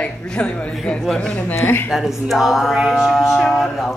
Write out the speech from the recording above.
Like, really, what are you guys doing in there? That is not an